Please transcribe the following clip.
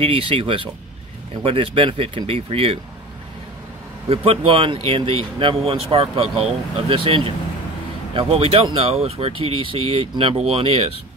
TDC whistle and what its benefit can be for you. We put one in the number one spark plug hole of this engine. Now what we don't know is where TDC number one is.